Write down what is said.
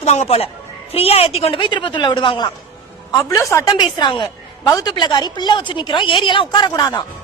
வாங்க போல ஃப்ரீயா ஏத்தி கொண்டு போய் திருப்பத்தூர்ல விடுவாங்களாம். அவ்வளவு சட்டம் பேசுறாங்க. பௌத்த பிள்ளைக்காரி பிள்ளை வச்சு நிக்கிறோம், ஏரியெல்லாம் உட்கார கூடாதான்.